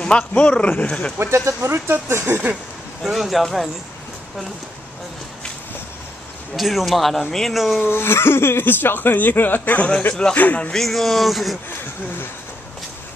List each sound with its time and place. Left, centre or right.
0.3 s speech: left
1.2 s speech: right
3.0 s speech: centre
6.5 s speech: centre
7.8 s speech: left
10.7 s speech: centre